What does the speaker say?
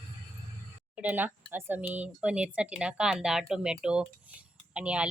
इकडं ना असं मी पनीरसाठी ना कांदा, टोमॅटो आणि आले.